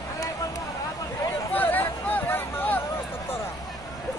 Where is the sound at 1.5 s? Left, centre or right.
Left.